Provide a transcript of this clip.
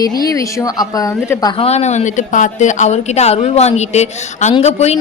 பெரிய விஷயம். அப்போ வந்துட்டு பகவானை வந்துட்டு பார்த்து அவர்கிட்ட அருள் வாங்கிட்டு அங்கே போய்.